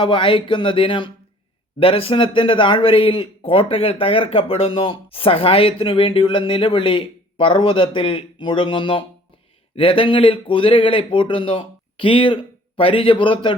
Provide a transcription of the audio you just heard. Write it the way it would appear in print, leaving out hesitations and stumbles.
അയക്കുന്ന ദിനം. ദർശനത്തിന്റെ താഴ്വരയിൽ കോട്ടകൾ തകർക്കപ്പെടുന്നു. സഹായത്തിനു വേണ്ടിയുള്ള നിലവിളി പർവ്വതത്തിൽ മുഴങ്ങുന്നു. രഥങ്ങളിൽ കുതിരകളെ പൂട്ടുന്നു. കീർ പരിച.